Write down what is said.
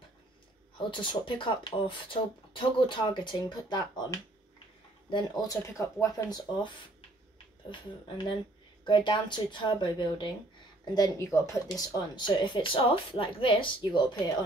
Hold to swap pickup off, toggle targeting, put that on. Then auto pick up weapons off, and then go down to turbo building, and then you got to put this on. So if it's off like this, you got to put it on.